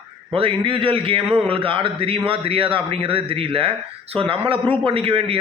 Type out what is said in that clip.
முதல் இண்டிவிஜுவல் கேமும் உங்களுக்கு ஆட தெரியுமா தெரியாதா அப்படிங்கிறதே தெரியல. ஸோ நம்மளை ப்ரூவ் பண்ணிக்க வேண்டிய.